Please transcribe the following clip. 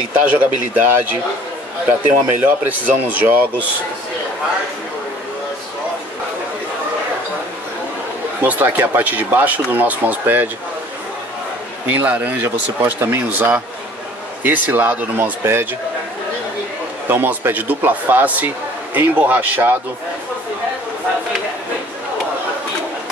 A jogabilidade, para ter uma melhor precisão nos jogos. Vou mostrar aqui a parte de baixo do nosso mousepad. Em laranja você pode também usar esse lado do mousepad. Então, mousepad dupla face, emborrachado.